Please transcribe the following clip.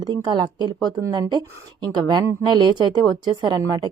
ఇంకా అలా అక్క వెళ్ళిపోతుందంటే ఇంకా వెంటనే లేచి అయితే వచ్చేసారనమాట.